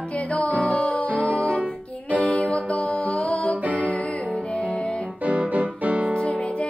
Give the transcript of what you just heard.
けど君を遠くで見つめて。